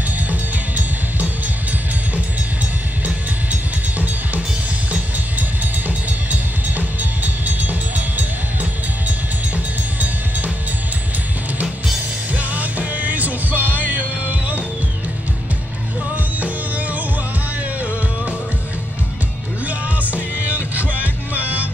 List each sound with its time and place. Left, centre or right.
0.3 s music: right
6.8 s music: right
12.4 s music: right
16.3 s music: right
20.0 s music: right